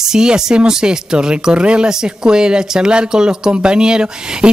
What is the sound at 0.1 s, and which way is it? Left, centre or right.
Speech, centre.